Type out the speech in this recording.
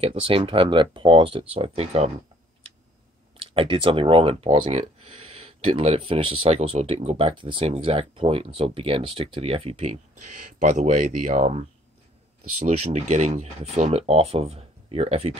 At the same time that I paused it, so I think I did something wrong in pausing it. Didn't let it finish the cycle, so it didn't go back to the same exact point, and so it began to stick to the FEP. By the way, the solution to getting the filament off of your FEP